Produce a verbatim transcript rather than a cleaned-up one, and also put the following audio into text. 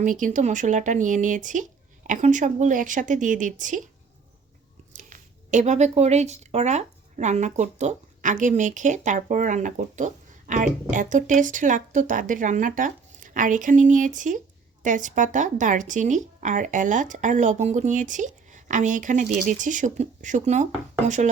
আমি কিন্তু মশলাটা নিয়ে নিয়েছি, এখন সবগুলো একসাথে দিয়ে দিচ্ছি। এভাবে করেই ওরা রান্না করতো, আগে মেখে তারপর রান্না করতো, আর এত টেস্ট লাগতো তাদের রান্নাটা। আর এখানে নিয়েছি তেজপাতা, দারচিনি আর এলাচ আর লবঙ্গ নিয়েছি। আমি এখানে দিয়ে দিচ্ছি শুকনো মশলা।